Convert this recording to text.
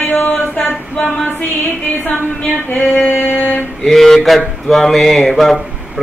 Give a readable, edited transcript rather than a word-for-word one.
तयोस्तत्त्वमसीति सम्यक्। एकत्वमेव।